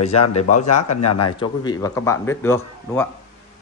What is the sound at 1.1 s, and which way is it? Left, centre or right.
Speech, left.